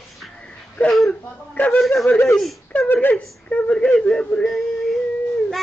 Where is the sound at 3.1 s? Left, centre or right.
Centre.